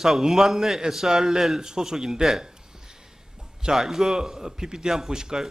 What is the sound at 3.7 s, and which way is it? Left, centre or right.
A man's voice, centre.